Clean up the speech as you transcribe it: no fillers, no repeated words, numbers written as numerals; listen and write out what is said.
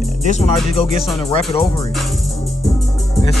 This one I just go get something to wrap it over it. It's